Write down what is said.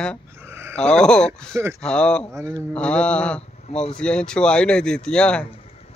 आओ, हाँ, हाँ, मौसिया ही छुआई नहीं देती हैं।